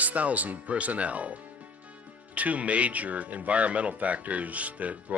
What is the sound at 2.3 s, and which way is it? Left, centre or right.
Speech, right.